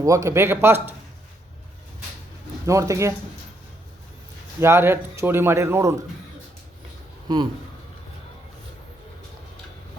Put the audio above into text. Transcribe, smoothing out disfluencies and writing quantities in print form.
Okay, ಬೇಗ fast ನೋಡ್ತೆಗಿ. ಯಾರು ಎಷ್ಟು ಚೋಡಿ ಮಾಡಿರಿ ನೋಡೋಣ. ಹ್ಞೂ.